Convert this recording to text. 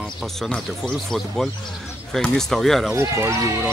Appassjonati fuq il-futbol fejn jistgħu jaraw ukoll Euro.